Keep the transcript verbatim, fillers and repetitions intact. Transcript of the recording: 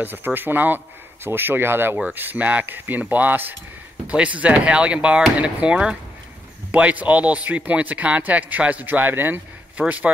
Is the first one out, so we'll show you how that works. Mac, being the boss, places that Halligan bar in the corner, bites all those three points of contact, tries to drive it in. First fire.